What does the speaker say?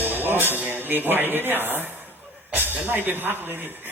เป็นไงเรียก ไหวไหมเนี่ย เดี๋ยวไล่ไปพักเลยนี่